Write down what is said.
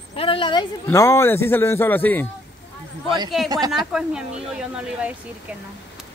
Pero la Daisy, No, decíselo de un solo así. Porque Guanaco es mi amigo, yo no le iba a decir que no.